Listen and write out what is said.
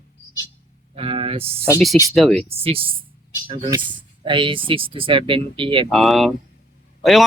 Sabi 6 daw eh. 6 hanggang ay 6 to 7 p.m. Ah. O yung